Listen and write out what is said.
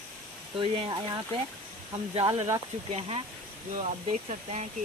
तो ये यहाँ पे हम जाल रख चुके हैं, जो आप देख सकते हैं कि।